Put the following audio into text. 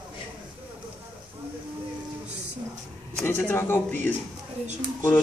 Nossa. A gente vai trocar o piso. Coroa.